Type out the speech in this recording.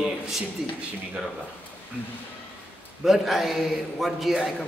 City. В семи городах. But I one year I come.